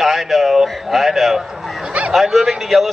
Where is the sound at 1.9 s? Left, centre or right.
Right.